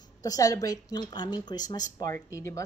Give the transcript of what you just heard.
To celebrate yung aming Christmas party, di ba?